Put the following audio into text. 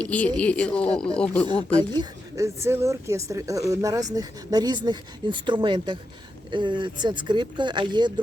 І А їх цілий оркестр на різних інструментах. Це скрипка, а є.